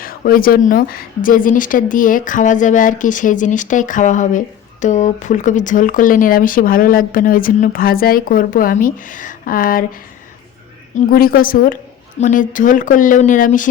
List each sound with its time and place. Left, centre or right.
0.0 s a woman's voice: left
10.9 s a woman's voice: left